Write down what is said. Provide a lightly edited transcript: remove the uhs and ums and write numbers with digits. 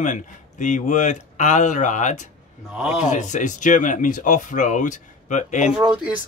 The word Allrad, No. Because it's German, it means off-road, but in off-road is